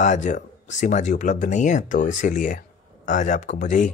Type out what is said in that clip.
आज सीमा जी उपलब्ध नहीं है तो इसीलिए आज आपको मुझे ही।